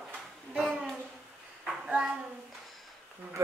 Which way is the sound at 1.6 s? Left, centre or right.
Centre.